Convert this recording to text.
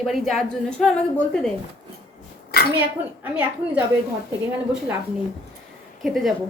বাড়ি যাওয়ার জন্য। সব আমাকে বলতে দে। আমি এখনই যাবো এই ঘর থেকে, এখানে বসে লাভ নেই, খেতে যাব।